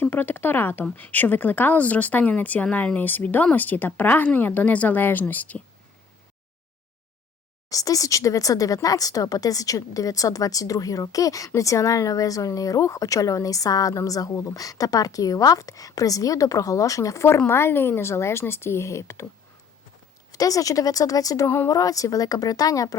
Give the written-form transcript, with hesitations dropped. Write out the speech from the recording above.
Протекторатом, що викликало зростання національної свідомості та прагнення до незалежності. З 1919 по 1922 роки національно-визвольний рух, очолюваний Саадом Заглулом та партією Вафд, призвів до проголошення формальної незалежності Єгипту. В 1922 році Велика Британія.